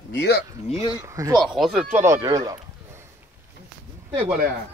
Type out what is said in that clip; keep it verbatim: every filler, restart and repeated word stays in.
你你做好事做到底儿，知道吧？带过来。